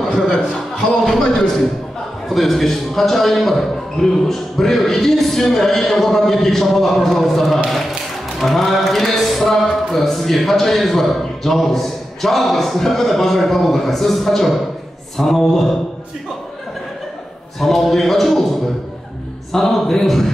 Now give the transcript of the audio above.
Халал ғой, айта берсең. Құдай өзі кешірсін. Қанша әйелің бар? Біреу ғой. Біреу, единственный әйелінен қорқатын еркек, шапалақ, пожалуйста, аға. Аха, келесі сұрақ сізге. Қанша әйеліңіз бар? Жалғыз. Жалғыз. Міне, бажаң табылды, аға. Сіз қанша? Санаулы. Санаулы деген қанша ол сонда? Санаулы біреу.